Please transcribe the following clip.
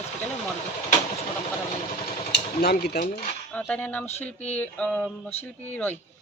হসপিটালে মর্গে পোস্টমর্টম করার লাগে। নাম কি তার? তার নাম শিল্পী রয়।